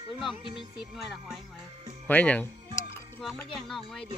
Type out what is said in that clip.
เบิ่งน้องกินเป็น 10 หน่วยละหอย หอย หอยหยัง ของมาแย่งน้องหน่วยเดี